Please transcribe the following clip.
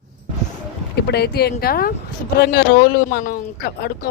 ఇప్పుడైతే ఇంకా శుభ్రంగా రోలు మనం.